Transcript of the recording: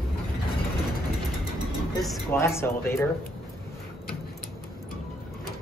This glass elevator.